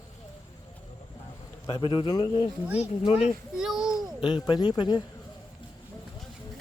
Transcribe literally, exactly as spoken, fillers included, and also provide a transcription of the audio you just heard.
ไปไปดูตรงนู้นดินู่นดิ ลู เออไปดิไปดิ